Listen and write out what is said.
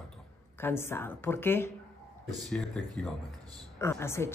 Cansado. ¿Por qué? 7 kilómetros. Ah, has hecho.